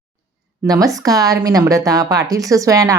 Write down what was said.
नमस्कार, मी नम्रता पाटील ससवयान.